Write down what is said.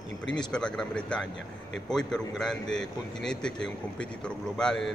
In primis per la Gran Bretagna e poi per un grande continente che è un competitor globale.